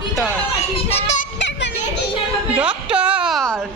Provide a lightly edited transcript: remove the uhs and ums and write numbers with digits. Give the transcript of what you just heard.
Doctor.